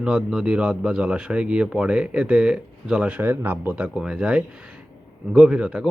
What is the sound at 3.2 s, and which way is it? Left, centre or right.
Speech, right.